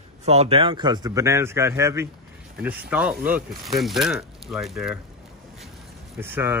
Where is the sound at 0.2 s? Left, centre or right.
Right; by 5.0 s centre.